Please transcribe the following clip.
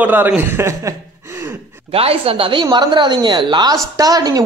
ஓடுறாருங்க guys. And அதையும் மறந்துடாதீங்க, லாஸ்டா நீங்க.